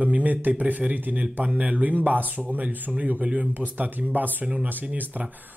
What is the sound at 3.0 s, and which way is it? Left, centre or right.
Speech, right.